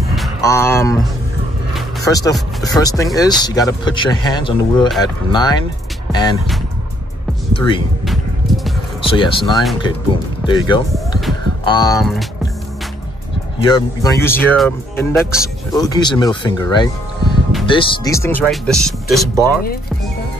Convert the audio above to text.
The first thing is you got to put your hands on the wheel at 9 and 3. So yes, 9, okay, boom, there you go. You're going to use your index, well, you can use your middle finger, right? These things, right? This bar.